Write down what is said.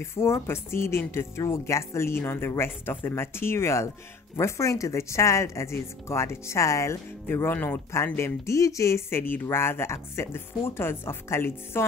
Before proceeding to throw gasoline on the rest of the material. Referring to the child as his godchild, the Run Out Pandem DJ said he'd rather accept the photos of Khalid's son.